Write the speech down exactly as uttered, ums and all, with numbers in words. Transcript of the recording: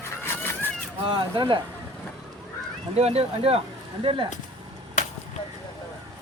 ആ, ഇതല്ലേ വണ്ടി? വണ്ടി വണ്ടി വാ, വണ്ടി അല്ലേ?